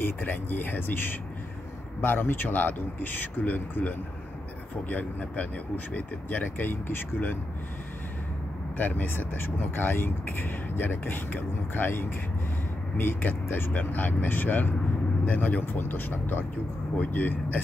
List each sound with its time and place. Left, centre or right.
0.0 s speech: left
8.7 s speech: left